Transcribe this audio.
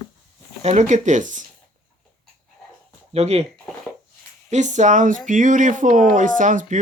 And look at this. 여기. It sounds beautiful. It sounds beautiful.